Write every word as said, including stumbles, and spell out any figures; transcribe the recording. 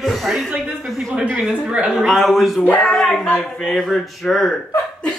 Go to parties like this, but people are doing this for other reasons. I was wearing my favorite shirt.